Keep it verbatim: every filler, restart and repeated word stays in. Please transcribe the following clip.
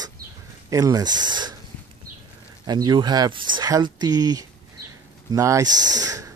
illness, and you have healthy, nice.